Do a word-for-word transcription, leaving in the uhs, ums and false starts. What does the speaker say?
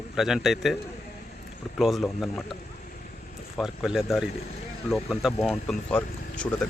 Present అయితే ఇప్పుడు క్లోజ్లో ఉందన్నమాట. పార్క్ వెళ్ళే దారి ఇది. లోపలంతా బాగుంటుంది పార్క్, చూడదగ్గ.